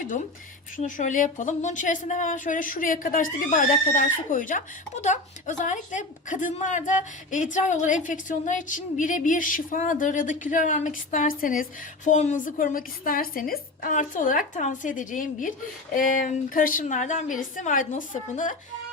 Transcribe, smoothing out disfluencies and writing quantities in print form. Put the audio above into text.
Koydum. Şunu şöyle yapalım. Bunun içerisine hemen şöyle şuraya kadar işte bir bardak kadar su koyacağım. Bu da özellikle kadınlarda idrar yolları enfeksiyonları için birebir şifadır ya da kilo vermek isterseniz, formunuzu korumak isterseniz artı olarak tavsiye edeceğim bir karışımlardan birisi maydanoz sapını.